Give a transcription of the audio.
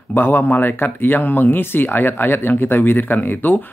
Bahwa malaikat yang mengisi ayat-ayat yang kita wiridkan itu